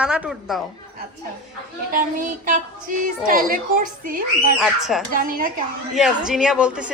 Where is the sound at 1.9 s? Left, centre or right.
Right.